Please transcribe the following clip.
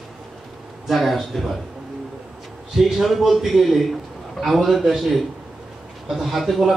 জায়গায় আসতে পারে। সেই হিসাবে বলতে গেলে আমাদের দেশে হয়তো হাতে গোনা।